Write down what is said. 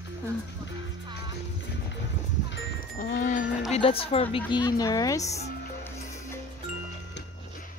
Maybe that's for beginners.